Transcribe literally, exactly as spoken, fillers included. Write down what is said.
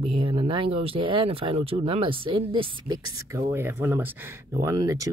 Here, and the nine goes there, and the final two numbers in this big square. Four numbers, the one, the two.